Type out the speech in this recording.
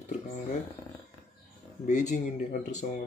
கொடுத்துருக்காங்க. Beijing India address அவங்க.